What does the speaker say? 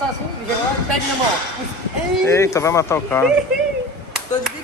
Pega minha mão. Eita, vai matar o cara. Tô de